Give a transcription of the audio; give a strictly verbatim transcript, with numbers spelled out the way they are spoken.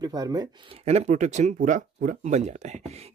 Amplifier में है ना प्रोटेक्शन पूरा पूरा बन जाता है।